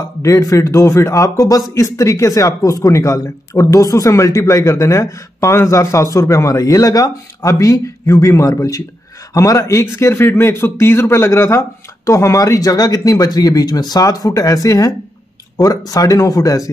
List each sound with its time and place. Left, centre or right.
0.2 s speech: left